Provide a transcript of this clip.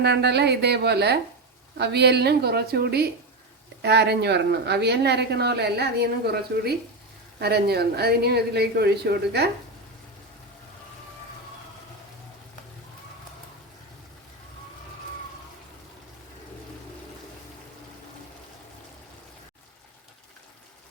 ഉണ്ടല്ലോ, ഇതേപോലെ അവിയലിനും കുറച്ചുകൂടി അരഞ്ഞു വരണം. അവിയലിന് അരക്കണ പോലെയല്ല, അതിൽ നിന്നും കുറച്ചുകൂടി അരഞ്ഞു വരണം. അതിനും ഇതിലേക്ക് ഒഴിച്ചു കൊടുക്കുക.